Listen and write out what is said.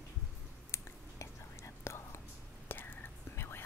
Eso era todo. Ya me voy a